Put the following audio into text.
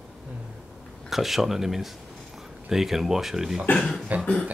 Cut short, that means. Then you can wash already. Okay.